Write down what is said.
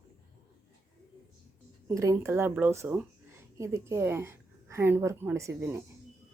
Green colour blouse, ಇದಕ್ಕೆ hand work ಮಾಡಿಸಿದ್ದೀನಿ.